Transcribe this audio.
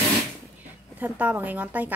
Thân to bằng cái ngón tay.